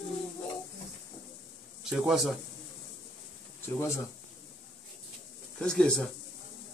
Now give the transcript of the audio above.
C'est quoi ça? C'est quoi ça? Qu'est-ce que c'est ça?